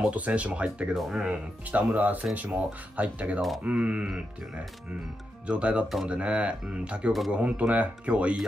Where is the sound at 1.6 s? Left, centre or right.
Centre.